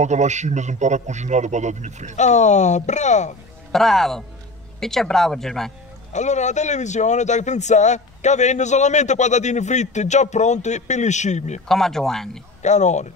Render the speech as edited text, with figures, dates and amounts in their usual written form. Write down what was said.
Ca la scimmia si impara a cucinari patatini fritti. Ah, bravo! Bravo! Perciò è bravo Germano. Allora la televisione ta pinsà ca venni solamente patatini fritti già pronti pi li scimmie. Come a Giovanni. Canoni.